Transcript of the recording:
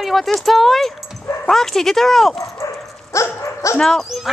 You want this toy? Roxy, get the rope. No.